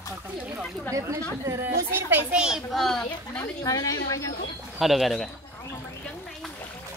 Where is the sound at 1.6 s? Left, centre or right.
Right.